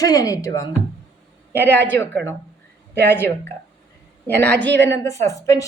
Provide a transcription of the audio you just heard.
ഞാൻ ഏറ്റുവാങ്ങാം. ഞാൻ രാജിവെക്കണോ? രാജിവെക്കാം. ഞാൻ ആജീവനാന്ത സസ്പെൻഷൻ.